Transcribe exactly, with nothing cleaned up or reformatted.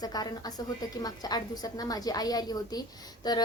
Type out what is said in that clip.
कारण असं होतं की मागच्या आठ दिवसात ना माझी आई आली होती, तर.